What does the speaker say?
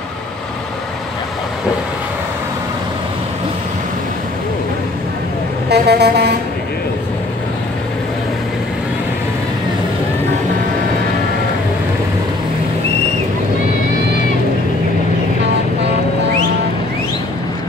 (no speech)